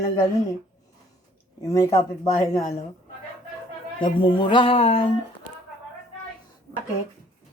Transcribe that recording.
Ng ganun eh. Yung may kapitbahay na ano, nagmumurahan. Bakit?